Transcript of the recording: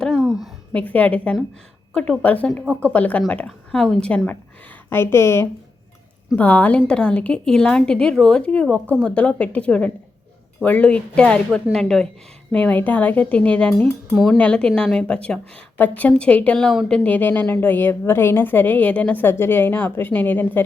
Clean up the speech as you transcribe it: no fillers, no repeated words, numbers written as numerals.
Mixie ఆడేసాను. ఒక 2% ఒక్క పలుకు అనమాట ఉంచానమాట. అయితే బాలింతరాలకి ఇలాంటిది రోజుకి ఒక్క ముద్దలో పెట్టి చూడండి, ఒళ్ళు ఇట్టే ఆరిపోతుందండి. మేమైతే అలాగే తినేదాన్ని. 3 నెలలు తిన్నాను మేము పచ్చం. పచ్చం చేయటంలో ఉంటుంది ఏదైనానండి. ఎవరైనా సరే ఏదైనా సర్జరీ అయినా ఆపరేషన్ అయినా ఏదైనా సరే.